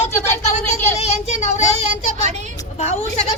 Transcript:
किचनपर्यंत गेले, यांचे नवरे, यांचे भाऊ सगळे.